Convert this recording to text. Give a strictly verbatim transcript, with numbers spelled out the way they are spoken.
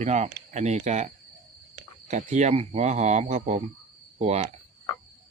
พี่น้องอันนี้ก็ กระเทียมหัวหอมครับผมหัว